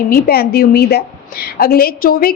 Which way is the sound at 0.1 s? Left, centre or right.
Left.